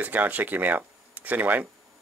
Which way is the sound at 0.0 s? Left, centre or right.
Right.